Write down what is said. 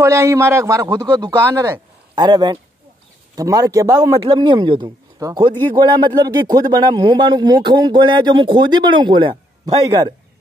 गोलियां ही मारे खुद को दुकान है रे। अरे बहन, तुम्हारे केबा को मतलब नी हमजो तुम। तो? खुद की गोलियां मतलब कि खुद बना, मूं बनाऊं, मूं खाऊं गोलियां जो मूं खुद ही बनाऊं गोलियां। भाई घर।